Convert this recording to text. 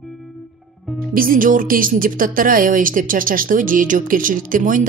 Биздин Жогорку Кеңештин депутаттары аябай иштеп чарчаштыбы же жоопкерчиликти.